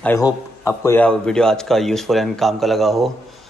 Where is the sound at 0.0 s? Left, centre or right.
Centre.